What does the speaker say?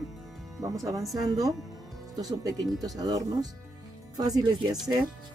Vamos avanzando. Estos son pequeñitos adornos, fáciles de hacer.